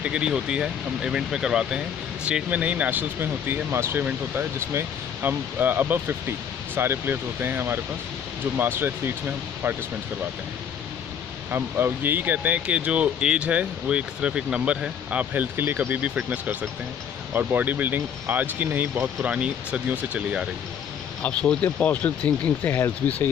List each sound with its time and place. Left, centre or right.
0.0 s speech: centre; by 9.1 s right
11.5 s speech: right
15.5 s speech: right
17.3 s speech: right
21.2 s speech: centre